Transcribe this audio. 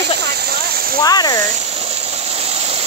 Like what? Water.